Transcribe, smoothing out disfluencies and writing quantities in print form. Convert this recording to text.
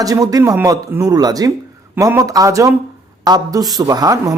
Azimuddin, Mohammad Nurul Azim, Mohammad Azam, Abdus Subahan,